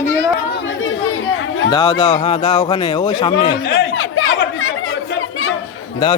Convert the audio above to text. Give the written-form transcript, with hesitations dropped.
দাও দাও, হ্যাঁ দাও, ওখানে ওই সামনে দাও।